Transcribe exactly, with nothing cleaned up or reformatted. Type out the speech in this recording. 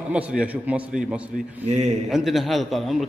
مصري، أشوف مصري مصري. إيه. عندنا هذا طال عمرك.